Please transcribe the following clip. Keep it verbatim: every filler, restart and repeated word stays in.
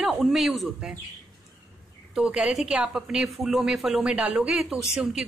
ना, उनमें यूज होता है। तो वो कह रहे थे कि आप अपने फूलों में फलों में डालोगे तो उससे उनकी।